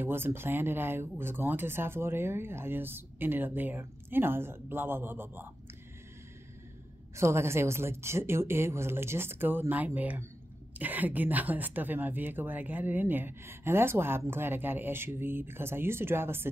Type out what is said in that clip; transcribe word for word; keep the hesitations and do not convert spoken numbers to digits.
It wasn't planned that I was going to the South Florida area. I just ended up there. You know, blah, blah, blah, blah, blah. So like I said, it was legi- it, it was a logistical nightmare getting all that stuff in my vehicle, but I got it in there. And that's why I'm glad I got an S U V, because I used to drive a